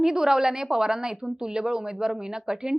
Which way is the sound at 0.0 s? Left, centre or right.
Centre.